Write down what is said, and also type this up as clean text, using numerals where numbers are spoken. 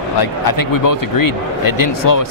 Like, I think we both agreed, it didn't slow us